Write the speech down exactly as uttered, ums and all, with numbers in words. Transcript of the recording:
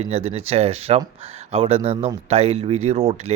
കഴിഞ്ഞതിന് ശേഷം അവിടെ നിന്നും ടൈൽവിരി റോട്ടിലേക്ക്.